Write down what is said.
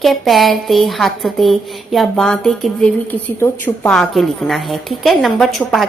ہے، پیر تے، ہتھ تے جاں بانہہ تے، کدھرے وی کسے توں چھپا کے لکھنا ہے، ٹھیک ہے۔ نمبر چھپا۔